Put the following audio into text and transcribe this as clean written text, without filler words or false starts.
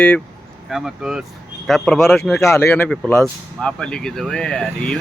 काय म्हणतोस? काय प्रभार काय आले का नाही पेपरला आज? महापालिकेचं वय अरे.